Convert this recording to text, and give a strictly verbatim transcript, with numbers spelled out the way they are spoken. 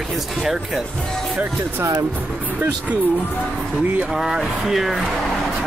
His haircut. Haircut time for school. We are here.